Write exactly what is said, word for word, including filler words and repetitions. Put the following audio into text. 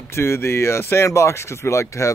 To the uh, sandbox, because we like to have